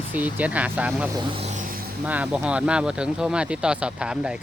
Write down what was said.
4753 ครับผม มาบ่ฮอดมาบ่ถึงโทรมาติดต่อสอบถามได้